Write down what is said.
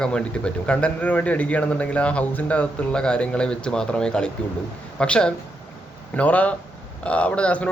വേണ്ടിയിട്ട് പറ്റും. കണ്ടന്റിന് വേണ്ടി അടിക്കുകയാണെന്നുണ്ടെങ്കിൽ ആ ഹൗസിന്റെ അകത്തുള്ള കാര്യങ്ങളെ വെച്ച് മാത്രമേ കളിക്കുകയുള്ളൂ. പക്ഷേ നോറ അവിടെ ജാസ്മിനോട്.